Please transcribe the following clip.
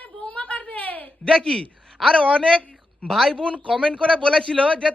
বৌমা পারবে। দেখি, আর অনেক ভাই বোন কমেন্ট করে বলেছিল যে।